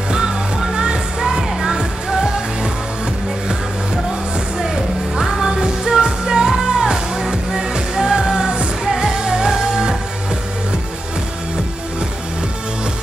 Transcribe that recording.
I'm a one night stand, I'm a dirty heart, and I'm your slave. I'm a little girl with a love scatter.